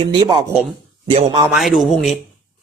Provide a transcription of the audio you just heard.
มพ์นี้บอกผม เดี๋ยวผมเอามาให้ดูพรุ่งนี้